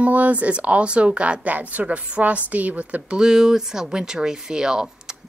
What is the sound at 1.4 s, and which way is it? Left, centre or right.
Speech, right.